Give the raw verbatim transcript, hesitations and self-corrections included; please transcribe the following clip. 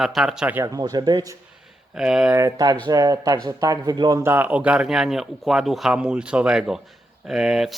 Na tarczach jak może być. E, także, także tak wygląda ogarnianie układu hamulcowego. E,